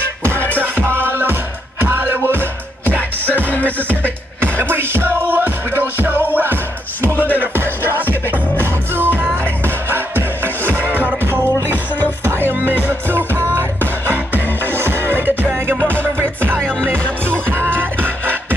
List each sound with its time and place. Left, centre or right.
0.2 s music: right
12.4 s music: right
17.3 s music: right